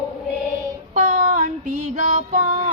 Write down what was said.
पण ग पण.